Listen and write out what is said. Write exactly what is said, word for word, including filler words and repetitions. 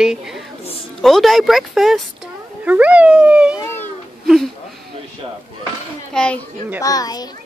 All day breakfast. Hooray! Okay, Yep. bye.